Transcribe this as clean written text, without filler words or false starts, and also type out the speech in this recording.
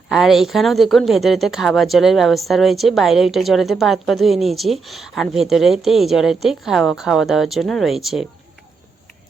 আর এখানেও দেখুন ভেতরেতে খাবার জলের ব্যবস্থা রয়েছে। বাইরে ওইটা জলেতে হাত পা ধুয়ে নিয়েছি, আর ভেতরেতে এই জলেতে খাওয়া দাওয়ার জন্য রয়েছে।